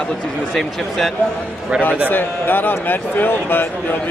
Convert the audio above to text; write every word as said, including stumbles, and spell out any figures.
Tablets using the same chipset right over there. Uh, Say, not on Medfield, but there'll be.